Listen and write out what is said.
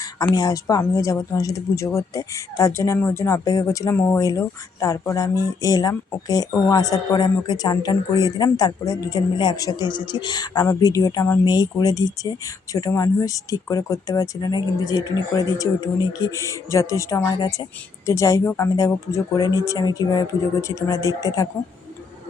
আমি আসবো, আমিও যাবো তোমার সাথে পুজো করতে। তার জন্য আমি ওর জন্য অপেক্ষা করছিলাম, ও এলো, তারপর আমি এলাম। ও আসার পরে আমি ওকে চান টান করিয়ে দিলাম, তারপরে দুজন মিলে একসাথে এসেছি। আমার ভিডিওটা আমার মেয়েই করে দিচ্ছে, ছোটো মানুষ ঠিক করে করতে পারছিল না, কিন্তু যেটুকুনি করে দিচ্ছে ওইটুকুনি কি যথেষ্ট আমার কাছে। তো যাই হোক, আমি দেখো পুজো করে নিচ্ছি, আমি কীভাবে পুজো করছি তোমরা দেখতে থাকো।